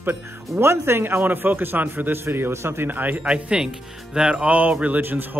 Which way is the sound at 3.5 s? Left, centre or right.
Right.